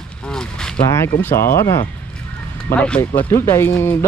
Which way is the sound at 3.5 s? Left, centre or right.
Left.